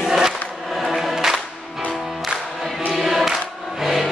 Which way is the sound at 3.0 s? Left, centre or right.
Centre.